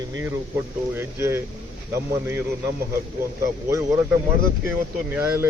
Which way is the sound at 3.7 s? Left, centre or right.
Centre.